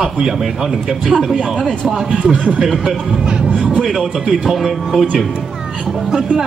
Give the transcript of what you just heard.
开盐的，头2点钟转去吼。血路绝对通的，保证。